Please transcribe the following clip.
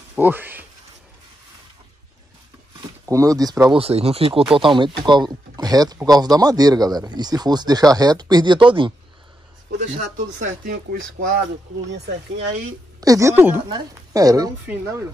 Oxi. Como eu disse pra vocês, não ficou totalmente reto por causa da madeira, galera. E se fosse deixar reto, perdia todinho. Se for deixar tudo certinho com o esquadro, com linha certinha, aí perdia tudo. Né? Era. Um fim, não, William?